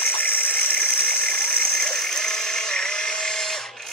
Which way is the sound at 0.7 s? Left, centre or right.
Left.